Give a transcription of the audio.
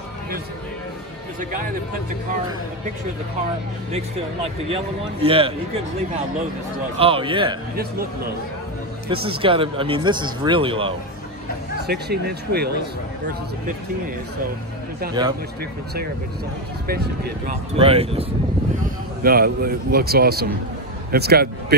There's a guy that put the car, a picture of the car next to like the yellow one. Yeah. And he couldn't believe how low this was. Oh, yeah. This looked low. This has got to, I mean, this is really low. 16-inch wheels versus a 15-inch, so there's not that much difference there, but it's the suspension get dropped 2 inches. No, it looks awesome. It's got big.